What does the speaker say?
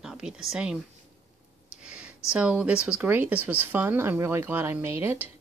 Not be the same. So this was great. This was fun. I'm really glad I made it.